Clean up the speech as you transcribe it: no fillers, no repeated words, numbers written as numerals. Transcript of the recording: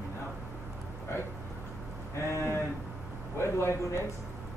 Now, right? And where do I go next?